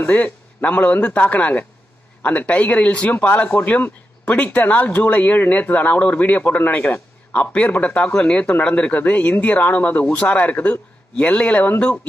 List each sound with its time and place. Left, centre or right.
0.0 s speech: left